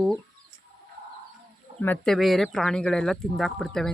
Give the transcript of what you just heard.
ಮತ್ತು ಬೇರೆ ಪ್ರಾಣಿಗಳೆಲ್ಲ ತಿಂದಾಕ್ಬಿಡ್ತವೆ.